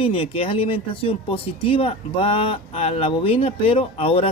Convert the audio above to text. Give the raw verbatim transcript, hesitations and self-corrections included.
Línea que es alimentación positiva va a la bobina, pero ahora